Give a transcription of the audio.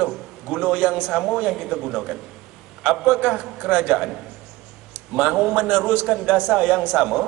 Gula yang sama yang kita gunakan. Apakah kerajaan mahu meneruskan dasar yang sama?